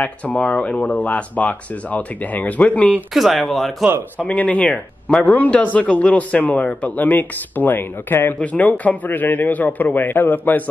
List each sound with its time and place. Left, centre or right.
0.0 s speech: left
3.1 s speech: centre
4.2 s speech: left
8.4 s speech: left